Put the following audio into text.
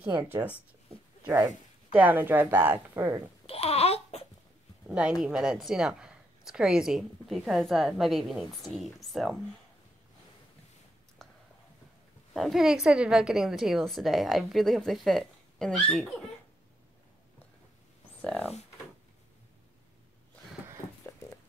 Can't just drive down and drive back for 90 minutes, you know. It's crazy because my baby needs to eat, so I'm pretty excited about getting the tables today. I really hope they fit in the Jeep. So.